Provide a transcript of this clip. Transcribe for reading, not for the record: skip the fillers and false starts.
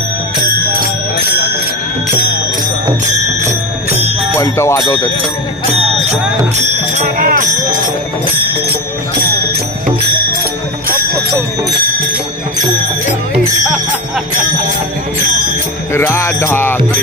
पंत वाजवतात. राधा.